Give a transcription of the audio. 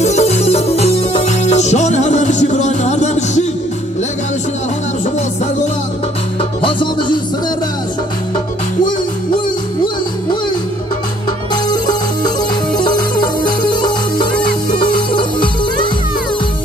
Şan her dem bijî birayê her dem bijî. Legelişin Erhan Erşubo Serdolan. Hasan bijî Simerreş. Uy uy uy uy.